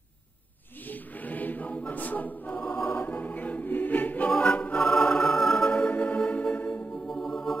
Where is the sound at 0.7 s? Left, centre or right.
Left.